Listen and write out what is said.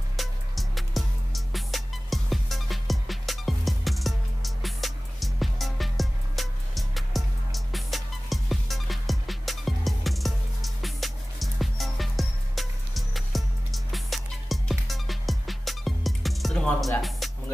Rất là ngon mọi người ạ.